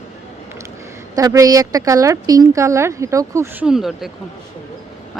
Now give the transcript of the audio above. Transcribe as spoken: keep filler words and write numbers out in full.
তারপরে এই একটা colour, pink colour, এটাও খুব সুন্দর দেখুন।